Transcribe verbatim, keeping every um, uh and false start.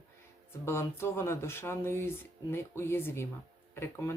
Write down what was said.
Збалансована душа неуязвима. Рекомендую.